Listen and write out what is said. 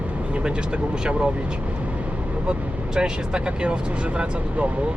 i nie będziesz tego musiał robić. No bo część jest taka kierowców, że wraca do domu.